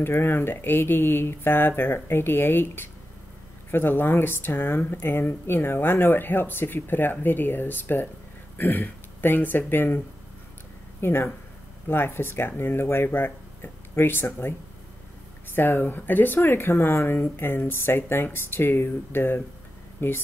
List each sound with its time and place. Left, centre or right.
0.0 s speech: left
15.5 s speech: left